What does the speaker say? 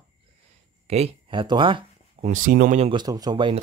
Okay, heto ha. Kung sino man yung gusto sumabay.